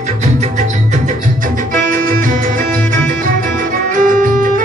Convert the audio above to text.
(no speech)